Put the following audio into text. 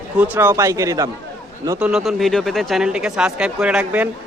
খুচরা ও পাইকারি দাম। নতুন নতুন ভিডিও পেতে চ্যানেলটিকে সাবস্ক্রাইব করে রাখবেন।